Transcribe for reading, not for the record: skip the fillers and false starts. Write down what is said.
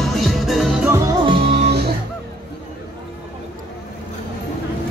우리 집으로.